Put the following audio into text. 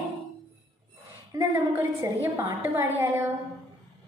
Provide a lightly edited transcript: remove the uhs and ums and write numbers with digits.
എന്നാൽ നമുക്കൊരു ചെറിയ പാട്ട് പാടിയാലോ?